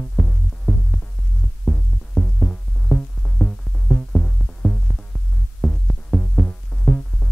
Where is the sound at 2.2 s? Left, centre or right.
Centre.